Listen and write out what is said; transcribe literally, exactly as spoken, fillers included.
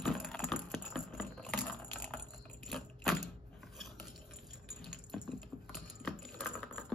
(no speech)